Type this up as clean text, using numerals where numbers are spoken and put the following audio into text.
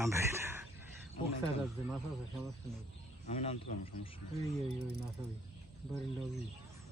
পোকসা যাচ্ছে, মাছ আছে, সমস্যা নেই। আমি নামতে পারবো, সমস্যা নেই। ওই ওই ওই মাছ হবে বাড়ির লগি।